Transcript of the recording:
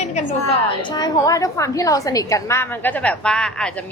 นกันดูก่อน ใช่ เพราะว่าด้วยความที่เราสนิทกันมากมันก็จะแบบว่าอาจจะ